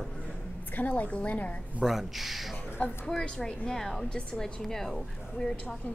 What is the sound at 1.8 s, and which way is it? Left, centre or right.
Speech, centre.